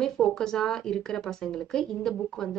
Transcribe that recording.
ஃபோக்கஸாக இருக்கிற பசங்களுக்கு இந்த புக் வந்து.